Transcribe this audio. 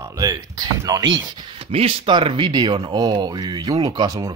Löytyy. No niin, Mistar Videon Oy julkaisun.